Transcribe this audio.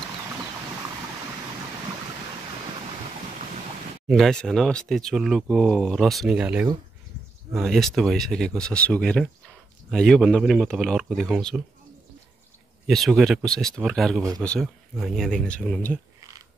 Guys हैन, अस्ति चुल्लुको रस निकालेको यस्तो भइसकेको छ सुकेर। योभन्दा पनि म तपाईँलाई अर्को देखाउँछु। यो सुकेर कुछ यस्तो प्रकारको भएको छ, यहाँ देख्न सक्नुहुन्छ।